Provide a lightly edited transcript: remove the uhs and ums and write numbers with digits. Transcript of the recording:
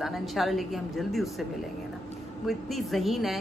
इंशाअल्लाह, लेकिन हम जल्दी उससे मिलेंगे ना। वो इतनी ज़हीन है।